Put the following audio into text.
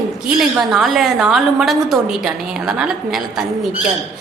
கீழே இவன் நாலு மடங்கு தோண்டிட்டானே, அதனால் மேலே தண்ணி நிற்காது.